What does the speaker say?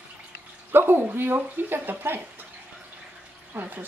Oh, he got the plant.